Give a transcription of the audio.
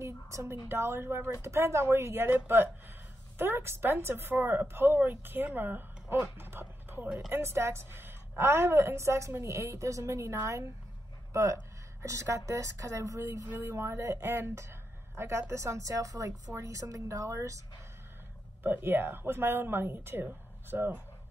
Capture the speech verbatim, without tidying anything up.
Something dollars, whatever. It depends on where you get it, but they're expensive for a Polaroid camera. Oh, Polaroid Instax. I have an Instax Mini eight. There's a Mini nine, but I just got this because I really, really wanted it, and I got this on sale for like forty something dollars. But yeah, with my own money too. So.